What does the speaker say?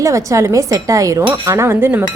வச்சாலுமே செட் ஆயிரும். ஆனால் வந்து நம்ம